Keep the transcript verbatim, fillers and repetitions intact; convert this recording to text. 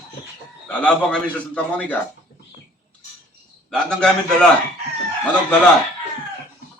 Lalaban kami sa Santa Monica. Lahat ng gamit dala. Manok dala.